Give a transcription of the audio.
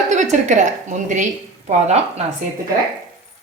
வறுத்து வச்சிருக்கிற முந்திரி பாதாம் நான் சேர்த்துக்கிறேன்.